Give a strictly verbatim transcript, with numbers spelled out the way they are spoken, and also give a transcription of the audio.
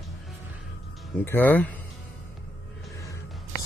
Okay.